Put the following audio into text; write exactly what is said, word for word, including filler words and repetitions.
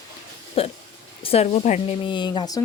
तर सर्व भांडे मी घासून.